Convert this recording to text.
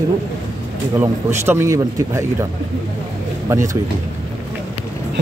Ruh, te ka long kaba shitom ïa ngi ban tip haei ki don ban ïathuh ïa phi.